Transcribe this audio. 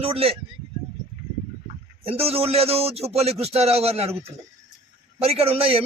చూడలే. ఎందుకు చూడలేదు? జూపల్లి కృష్ణారావు గారిని అడుగుతున్నాం. మరి ఇక్కడ ఉన్న